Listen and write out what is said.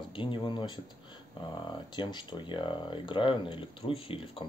Мозги не выносит тем, что я играю на электрухе или в